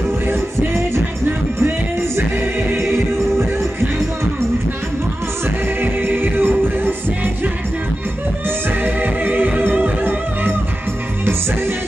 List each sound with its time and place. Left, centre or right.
2.7 s choir: right
5.8 s music: right
8.8 s music: right